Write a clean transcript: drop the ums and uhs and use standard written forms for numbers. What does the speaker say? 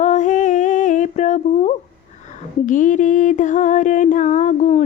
કહે પ્રભુ ગિરિધરના ગુણ.